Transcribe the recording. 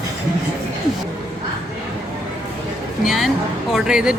ഞാൻ ഓർഡർ ചെയ്ത.